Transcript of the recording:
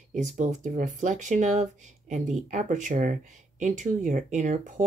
is both the reflection of and the aperture into your inner